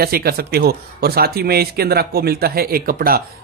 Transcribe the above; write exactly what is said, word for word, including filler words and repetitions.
से कर सकते हो। और साथ ही में इसके अंदर आपको मिलता है एक कपड़ा।